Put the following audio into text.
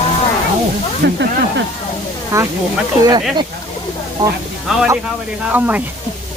ฮะ คืออะไร อ๋อ เอาสวัสดีครับสวัสดีครับ เอาใหม่